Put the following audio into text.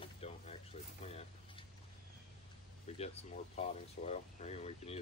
We don't actually plant. We get some more potting soil, or even we can use.